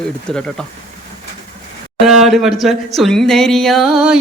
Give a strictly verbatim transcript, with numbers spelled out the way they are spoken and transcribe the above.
എടുത്തിടട്ടോ. ആരാണ് പഠിച്ച സുന്ദരിയായ.